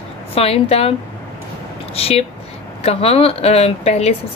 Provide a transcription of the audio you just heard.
Find the ship कहाँ पहले सबसे।